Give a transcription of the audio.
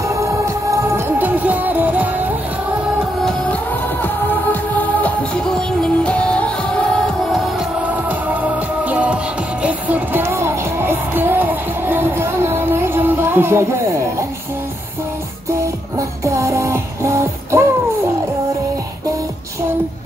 눈동자 아래로 감추고 있는 거. Yeah, it's so bad, it's good. 난 그 맘을 좀 봐. 섹시하게. Narcissistic, my God, I love it. 서로를 비춘.